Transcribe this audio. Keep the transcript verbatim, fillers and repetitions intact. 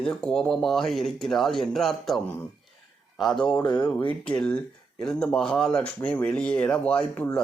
கோபமாக இருக்கிறாள் என்று அர்த்தம். அதோடு வீட்டில் இருந்து மகாலட்சுமி வெளியேற வாய்ப்புள்ளது.